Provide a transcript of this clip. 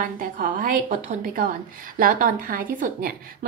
แต่ขอให้อดทนไปก่อน แล้วตอนท้ายที่สุดเนี่ย